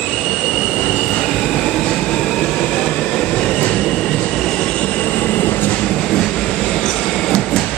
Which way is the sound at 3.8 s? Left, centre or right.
Centre.